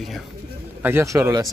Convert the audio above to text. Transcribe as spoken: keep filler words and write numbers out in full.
Ekan. Aka, hushyor bo'lasiz.